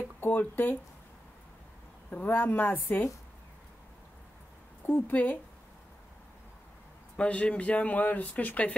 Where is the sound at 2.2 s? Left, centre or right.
Left.